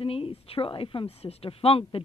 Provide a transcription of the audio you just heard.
Denise Troy from Sister Funk, the